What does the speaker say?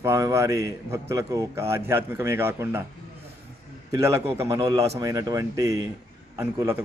స్వామివారి భక్తులకు ఒక ఆధ్యాత్మికమే కాకుండా పిల్లలకు ఒక మనోల్లాసమైనటువంటి అనుకూలత.